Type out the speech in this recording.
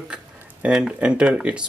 And enter its